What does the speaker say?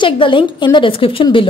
Check the link in the description below.